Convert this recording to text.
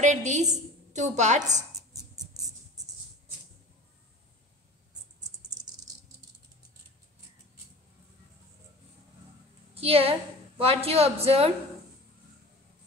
These two parts. Here what you observed?